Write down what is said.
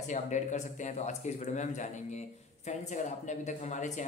कैसे अपडेट कर सकते हैं, तो आज के इस वीडियो में हम जानेंगे। फ्रेंड्स, अगर आपने अभी तक हमारे चैनल